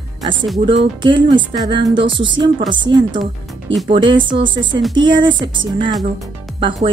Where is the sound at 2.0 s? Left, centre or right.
Right.